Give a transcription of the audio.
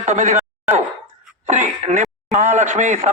9 గంటలకు శ్రీ మహాలక్ష్మి.